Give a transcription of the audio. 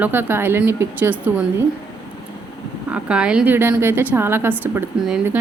ఒక కాయలన్నీ పిక్ చేస్తూ ఉంది. ఆ కాయలు తీయడానికి అయితే చాలా కష్టపడుతుంది, ఎందుకంటే.